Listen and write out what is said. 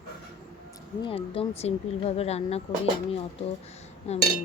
আমি একদম সিম্পলভাবে রান্না করি, আমি অত।